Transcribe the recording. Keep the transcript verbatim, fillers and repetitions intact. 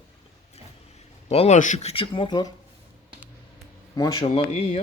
Vallahi şu küçük motor maşallah iyi ya.